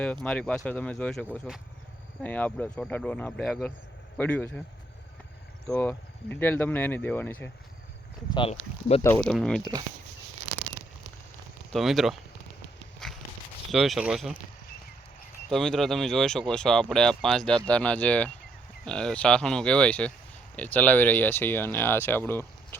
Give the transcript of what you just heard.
મારી પાછળ તમે જોઈ શકો છો, અહીંયા આપણે છોટા ડ્રોન આપણે આગળ પડ્યું છે. તો ડિટેલ તમને એની દેવાની છે. ચાલો બતાવો તમને મિત્રો. તો મિત્રો જોઈ શકો છો, તો મિત્રો તમે જોઈ શકો છો, આપણે આ પાંચ દાતાના જે સાહણું કહેવાય છે એ ચલાવી રહ્યા છીએ અને આ છે આપણું.